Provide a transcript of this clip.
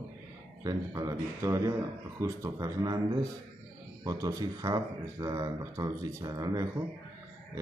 Frente para la Victoria, Justo Fernández. Potosí Hub es el doctor Richard Alejo.